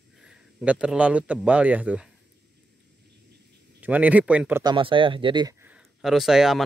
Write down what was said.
Nggak terlalu tebal ya tuh. Cuman ini poin pertama saya, jadi harus saya aman.